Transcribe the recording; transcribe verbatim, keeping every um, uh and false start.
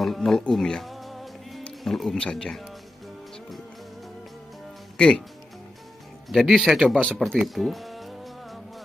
nol ohm ya, nol ohm saja. Seperti itu. Oke, jadi saya coba seperti itu.